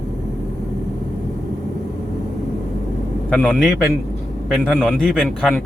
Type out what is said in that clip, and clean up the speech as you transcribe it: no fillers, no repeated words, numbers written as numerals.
ถนนนี้เป็นถนนที่เป็นคัน